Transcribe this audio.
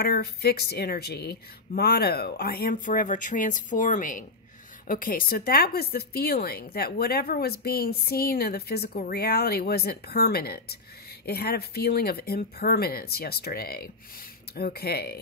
Fixed energy. Motto, I am forever transforming. Okay, so that was the feeling that whatever was being seen in the physical reality wasn't permanent. It had a feeling of impermanence yesterday. Okay.